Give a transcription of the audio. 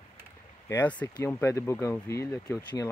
Essa aqui é um pé de buganvília que eu tinha lá.